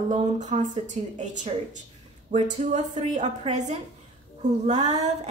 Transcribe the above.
Alone constitute a church. Where two or three are present who love.